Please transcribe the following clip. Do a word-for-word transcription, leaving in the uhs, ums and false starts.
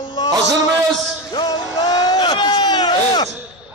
Hazır mıyız? Evet.